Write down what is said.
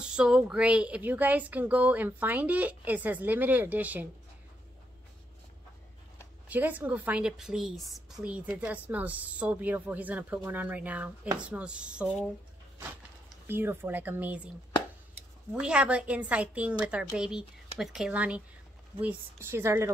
So great. If you guys can go and find it, it says limited edition. If you guys can go find it, please, please. It does smell so beautiful. He's going to put one on right now. It smells so beautiful, like amazing. We have an inside thing with our baby, with Kaylani. She's our little